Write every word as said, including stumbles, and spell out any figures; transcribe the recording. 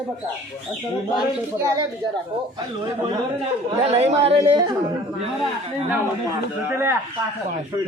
લે, નહીં મારે લે.